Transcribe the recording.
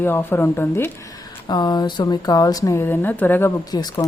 Offer ఉంటుంది. So మీకు కావాల్సిన ఏదైనా త్వరగా బుక్ చేసుకోండి.